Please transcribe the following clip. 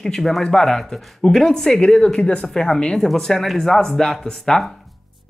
Que tiver mais barata. O grande segredo aqui dessa ferramenta é você analisar as datas, tá?